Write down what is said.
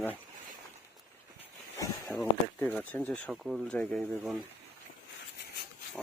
এবং দেখতেই পাচ্ছেন যে সকল জায়গায় বেগুন।